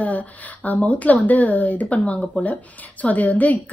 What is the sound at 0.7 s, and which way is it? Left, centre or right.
A woman's voice, left.